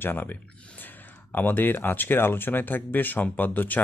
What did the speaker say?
জানাবে। আমাদের আজকের আলোচনায় থাকবে সম্পাদ্য 4।